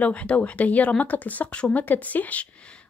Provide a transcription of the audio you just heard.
وحده وحده. هي راه ما كتلصقش وما كتسيحش.